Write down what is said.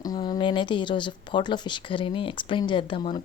నేనైతే ఈరోజు పోట్లో ఫిష్ కర్రీని ఎక్స్ప్లెయిన్ చేద్దాం.